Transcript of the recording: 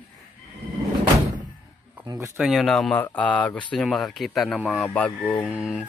Kung gusto niyo makakita ng mga bagong